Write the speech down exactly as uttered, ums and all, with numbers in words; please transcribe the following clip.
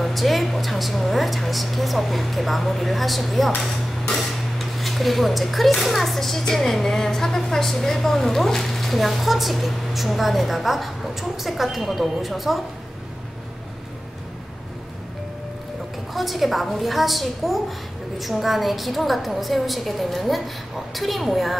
뭐 장식물 장식해서 그렇게 마무리를 하시고요. 그리고 이제 크리스마스 시즌에는 사백팔십일 번으로 그냥 커지게 중간에다가 뭐 초록색 같은 거 넣으셔서 이렇게 커지게 마무리하시고, 여기 중간에 기둥 같은 거 세우시게 되면은 어, 트리 모양.